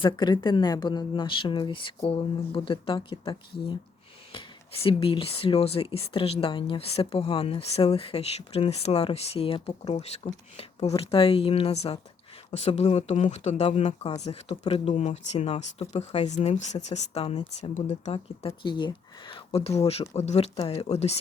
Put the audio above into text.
Закрите небо над нашими військовими, буде так і так є. Всі біль, сльози і страждання, все погане, все лихе, що принесла Росія Покровську, повертаю їм назад. Особливо тому, хто дав накази, хто придумав ці наступи, хай з ним все це станеться. Буде так і так є. Одвожу, одвертаю од усіх.